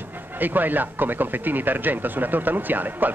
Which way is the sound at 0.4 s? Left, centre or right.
Right.